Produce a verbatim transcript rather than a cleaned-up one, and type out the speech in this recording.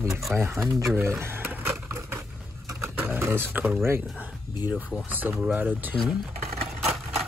five hundred. That is correct. Beautiful Silverado tune.